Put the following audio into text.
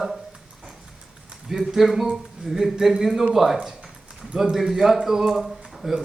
Відтермінувати до 9.